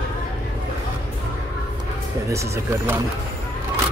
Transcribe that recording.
Yeah, this is a good one.